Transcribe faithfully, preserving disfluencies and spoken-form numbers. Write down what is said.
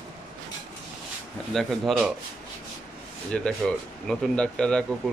দেখো, ধরো, এই যে দেখো, নতুন ডাক্তাররা কুকুর।